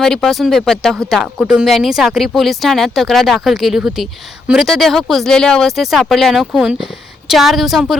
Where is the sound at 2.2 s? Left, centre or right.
Centre.